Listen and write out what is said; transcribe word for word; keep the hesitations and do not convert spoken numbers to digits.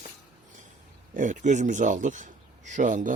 Evet, gözümüzü aldık. Şu anda.